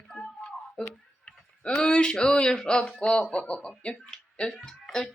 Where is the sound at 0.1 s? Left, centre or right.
Centre.